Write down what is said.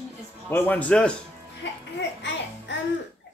What one's this?